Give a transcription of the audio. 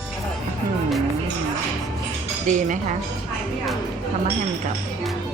ดีไหมคะ Parma ham กับ